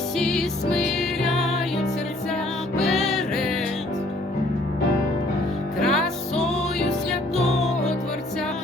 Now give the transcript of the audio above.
Всі смиряють серця перед красою святого Творця.